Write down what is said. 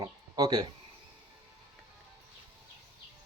Okay.